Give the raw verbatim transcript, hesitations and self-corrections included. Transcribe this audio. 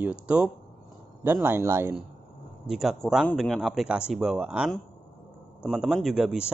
YouTube, dan lain-lain. Jika kurang dengan aplikasi bawaan, teman-teman juga bisa.